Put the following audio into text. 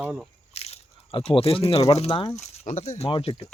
అవును. అది పోతేసింది, నిలబడుతుందా? ఉంటది. మామిడి చెట్టు.